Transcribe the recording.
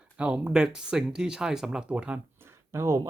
นะครับผมเด็ดสิ่งที่ใช่สำหรับตัวท่าน นะครับผม